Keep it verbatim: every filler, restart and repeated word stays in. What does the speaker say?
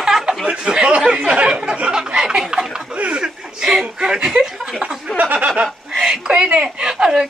これね、あの。